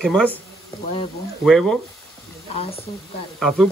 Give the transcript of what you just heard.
¿Qué más? Huevo. Huevo. Azúcar.